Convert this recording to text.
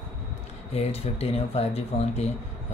Edge 50 new 5G phone की।